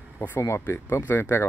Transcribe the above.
Qual foi o AP? Pampa também pega.